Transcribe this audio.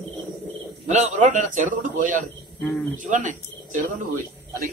ഇന്നലെ ഒരുപാട് ചെറുതുകൊണ്ട് പോയി ആള്. ശിവണ്ണേ ചെറുതുകൊണ്ട് പോയി. അല്ലെങ്കിൽ.